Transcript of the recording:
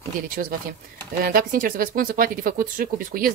Delicios va fi. Dacă sincer să vă spun, se poate de făcut și cu biscuiți.